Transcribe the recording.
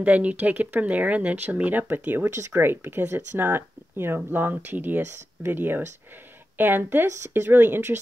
Then you take it from there, and then she'll meet up with you, which is great because it's not, you know, long, tedious videos. And this is really interesting.